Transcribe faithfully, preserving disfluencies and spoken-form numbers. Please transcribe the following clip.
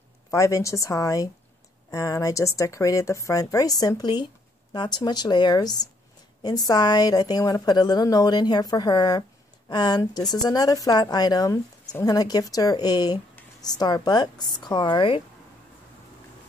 five inches high. And I just decorated the front very simply, not too much layers. Inside, I think I'm gonna put a little note in here for her. And this is another flat item. So I'm gonna gift her a Starbucks card.